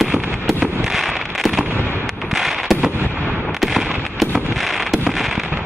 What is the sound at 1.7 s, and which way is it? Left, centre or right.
Fireworks, left.